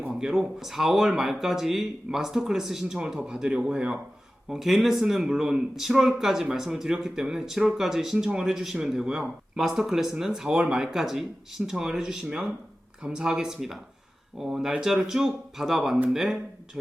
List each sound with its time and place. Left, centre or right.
0.1 s a man's voice: centre